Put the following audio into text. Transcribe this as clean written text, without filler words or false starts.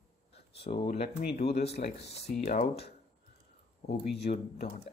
So let me do this like cout obj..